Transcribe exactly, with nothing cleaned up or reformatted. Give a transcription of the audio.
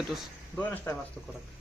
देतोस? दोनच टाइम असतो खुराक.